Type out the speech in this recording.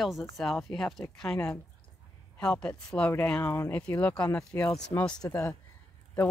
Kills itself. You have to kind of help it slow down. If you look on the fields, most of the